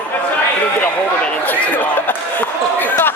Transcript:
He didn't get a hold of it until too long.